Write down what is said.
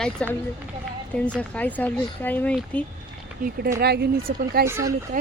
काय चालू आहे त्यांचं, काय चालू आहे काय माहिती. इकडे रागिणीचं पण काय चालू आहे काय.